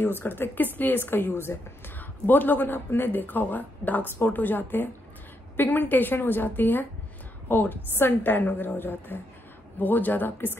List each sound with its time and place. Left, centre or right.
0.0 s speech: left
2.0 s speech: left